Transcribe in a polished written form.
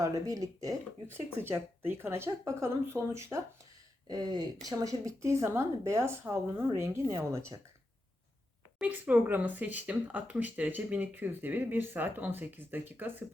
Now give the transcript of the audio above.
Birlikte yüksek sıcaklıkta yıkanacak. Bakalım sonuçta çamaşır bittiği zaman beyaz havlunun rengi ne olacak? Mix programı seçtim. 60 derece 1200 devir 1 saat 18 dakika.